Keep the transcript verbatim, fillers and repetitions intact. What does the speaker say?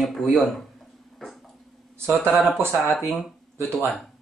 Niyo po yun. So tara na po sa ating lutuan.